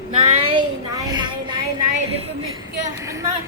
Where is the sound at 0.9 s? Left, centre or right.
Centre.